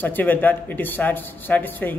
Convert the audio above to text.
Such a way that it is satisfying.